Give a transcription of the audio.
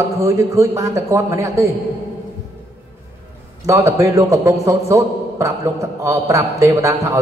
ឃើញទេឃើញបានតែគាត់ម្នាក់ទេដល់តែពេលលោកកំពុងសូត្រសូត្រប្រាប់លោកប្រាប់ទេវតាថាឲ្យ។